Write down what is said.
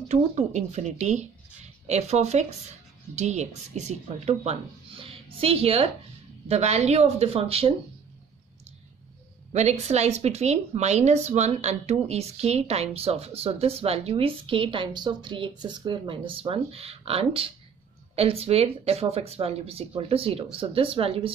2 to infinity f of x dx is equal to 1. See here, the value of the function when x lies between minus 1 and 2 is k times of, so this value is k times of 3x square minus 1, and elsewhere f of x value is equal to 0. So this value is